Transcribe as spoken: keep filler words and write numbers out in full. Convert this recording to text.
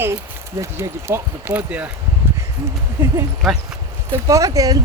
Giờ chỉ chỉ bỏ bỏ tiền. Tôi bỏ tiền.